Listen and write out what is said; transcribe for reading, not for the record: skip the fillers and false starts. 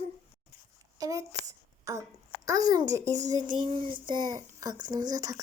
Evet, az önce izlediğinizde aklınıza takılan